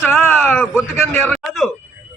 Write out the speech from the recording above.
గుత్త కింద ఎర్ర కాదు.